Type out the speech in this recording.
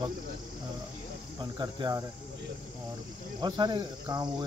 बनकर तैयार है और बहुत सारे काम हुए।